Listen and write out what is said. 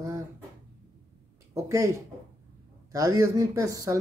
Ok, te da 10,000 pesos al